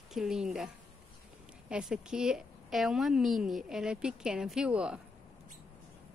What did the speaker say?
Que linda. Essa aqui é uma mini, ela é pequena, viu, ó?